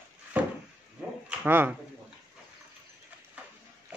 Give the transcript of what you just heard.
हाँ।